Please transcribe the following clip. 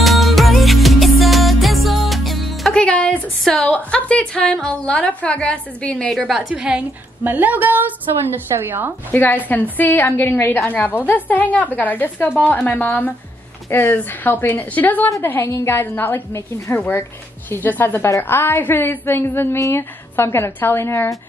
Okay guys, so update time. A lot of progress is being made. We're about to hang my logos. So I wanted to show y'all. You guys can see I'm getting ready to unravel this to hang up. We got our disco ball and my mom is helping. She does a lot of the hanging, guys. I'm not like making her work. She just has a better eye for these things than me. So I'm kind of telling her.